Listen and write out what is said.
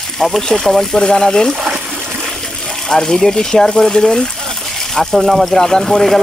অবশ্যই কমেন্ট করে জানাবেন আর ভিডিওটি শেয়ার করে দেবেন। আসর নামাজের আজান পড়ে গেল।